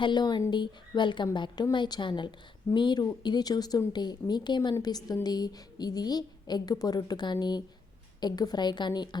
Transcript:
Hello అండి, welcome back to my channel. మీరు ఇది చూస్తుంటే మీకేమనిపిస్తుంది? ఇది ఎగ్ పొరుట్టు కానీ ఎగ్ ఫ్రై కానీ.